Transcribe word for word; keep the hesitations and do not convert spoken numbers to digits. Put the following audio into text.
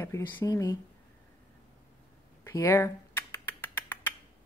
Happy to see me. Pierre.